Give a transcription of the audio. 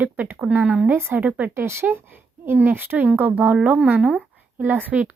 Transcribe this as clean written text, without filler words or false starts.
పెట్టుకున్నానండి. సైడ్కి పెట్టేసి నెక్స్ట్ ఇంకో బౌల్లో మనం ఇలా స్వీట్.